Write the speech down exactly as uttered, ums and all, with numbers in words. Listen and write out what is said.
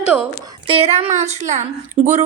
तो तेरा मार्चला गुरु.